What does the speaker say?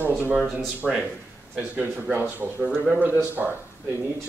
Squirrels emerge in spring is good for ground squirrels. But remember this part. They need to